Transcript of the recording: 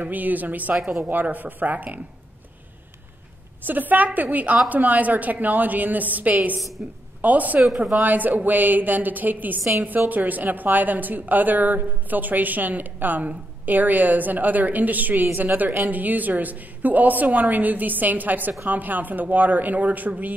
Reuse and recycle the water for fracking. So the fact that we optimize our technology in this space also provides a way then to take these same filters and apply them to other filtration areas and other industries and other end users who also want to remove these same types of compound from the water in order to